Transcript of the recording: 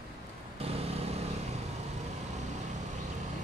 (no speech)